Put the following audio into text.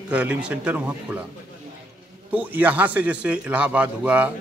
लिम centre वहाँ खुला। तो यहाँ से जैसे इलाहाबाद हुआ,